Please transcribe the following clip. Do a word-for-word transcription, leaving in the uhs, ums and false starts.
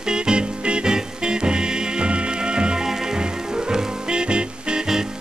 (no speech)